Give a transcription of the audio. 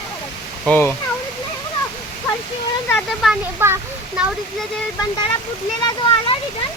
हो. नावरीतलं हे बघा, फरशीवरून जातं पाणी. नावरीतलं जे बंधारा फुटलेला जो आला तिथं.